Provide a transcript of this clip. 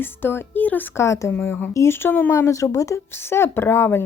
Тісто і розкатуємо його. І що ми маємо зробити? Все правильно.